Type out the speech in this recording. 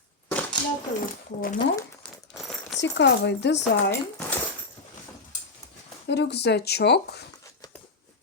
Для телефону. Цікавий дизайн. Рюкзачок.